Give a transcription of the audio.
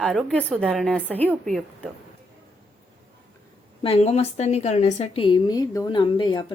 आरोग्य सुधारण्यासही उपयुक्त. मँगो मस्तानी करण्यासाठी मी 2 आंबे या.